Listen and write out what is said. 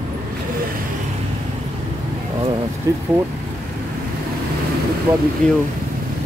Đó là street food, food barbecue.